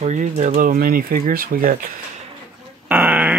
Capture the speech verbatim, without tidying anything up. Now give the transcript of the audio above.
For you, they're little minifigures. We got Iron.